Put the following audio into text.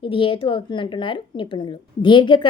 ఇది హేతు అవుతుందంటున్నారు నిపుణులు. దీర్ఘకాల.